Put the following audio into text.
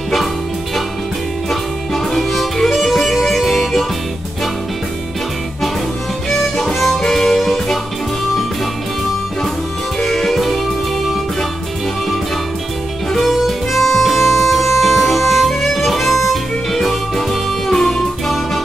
(no speech)